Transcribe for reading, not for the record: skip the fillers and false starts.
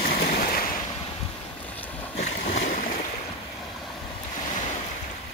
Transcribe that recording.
(no speech)